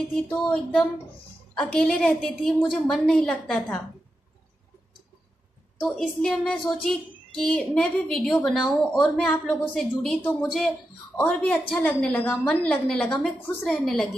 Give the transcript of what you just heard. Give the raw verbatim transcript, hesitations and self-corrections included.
थी तो एकदम अकेले रहती थी, मुझे मन नहीं लगता था। तो इसलिए मैं सोची कि मैं भी वीडियो बनाऊं और मैं आप लोगों से जुड़ी तो मुझे और भी अच्छा लगने लगा, मन लगने लगा, मैं खुश रहने लगी।